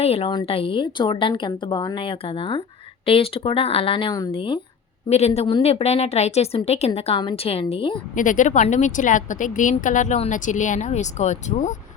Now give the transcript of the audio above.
ఇలా ఉంటాయి. చూడడానికి ఎంత బాగున్నాయో కదా, టేస్ట్ కూడా అలానే ఉంది. మీరు ఇంతకుముందు ఎప్పుడైనా ట్రై చేస్తుంటే కింద కామెంట్ చేయండి. మీ దగ్గర పండు మిర్చి లేకపోతే గ్రీన్ కలర్లో ఉన్న చిల్లీ అయినా వేసుకోవచ్చు.